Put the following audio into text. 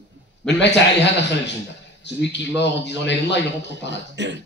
من مات عليها دخل الجنة. Celui qui meurt en disant لا إله إلا الله, il rentre au paradis.